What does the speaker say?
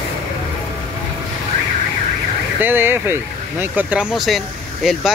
TDF, nos encontramos en el bar.